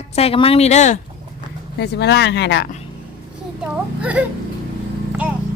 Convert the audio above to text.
ใส่กระมังนี่เด้อ เดี๋ยวสิมาล้างให้ดอก ขี้โต